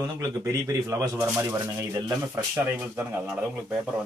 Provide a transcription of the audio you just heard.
வந்து உங்களுக்கு பெரிய பெரிய ஃப்ளவர்ஸ் வர மாதிரி வரணுங்க. இது எல்லாமே ஃப்ரெஷ் அரைவல்ஸ் தானுங்க. அதனால தான் உங்களுக்கு பேப்பர்.